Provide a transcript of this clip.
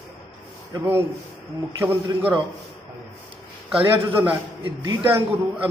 ଏବଂ ମୁଖ୍ୟମନ୍ତ୍ରୀଙ୍କର କାଳିଆ ଯୋଜନା, ଏ ଦୁଇଟାଙ୍କରୁ।